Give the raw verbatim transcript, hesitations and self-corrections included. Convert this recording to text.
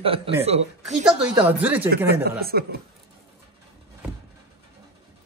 ね、板と板はずれちゃいけないんだから。